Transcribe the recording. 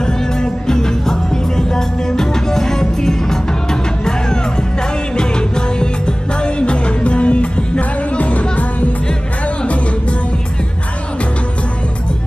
අපි නේ දන්නේ මුගේ හැටි. නයි නයි නයි නයි නයි නයි නයි නයි නයි නයි.